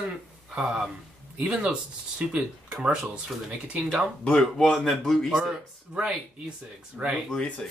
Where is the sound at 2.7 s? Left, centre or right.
Centre.